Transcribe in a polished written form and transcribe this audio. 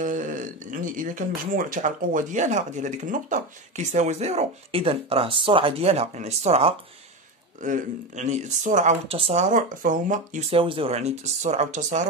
يعني الا كان المجموع تاع القوة ديالها ديال هذيك النقطة كيساوي zéro، إذا راه السرعة ديالها، يعني السرعة والتسارع فهما يساوي zéro، يعني السرعة والتسارع.